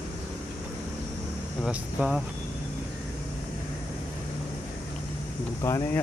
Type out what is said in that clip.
रास्ता, दुकानें।